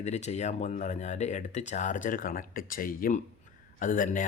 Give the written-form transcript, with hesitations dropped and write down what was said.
ഇതിൽ ചെയ്യാൻ പോകുന്നതെന്ന് പറഞ്ഞാൽ എടുത്ത് ചാർജർ കണക്ട് ചെയ്യും. അത് തന്നെ.